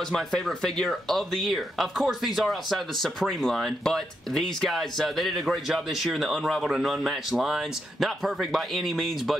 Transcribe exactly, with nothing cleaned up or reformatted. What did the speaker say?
Was my favorite figure of the year. Of course, these are outside of the Supreme line, but these guys, uh, they did a great job this year in the Unrivaled and Unmatched lines. Not perfect by any means, but